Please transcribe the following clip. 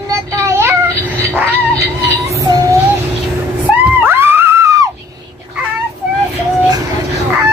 Na tayo.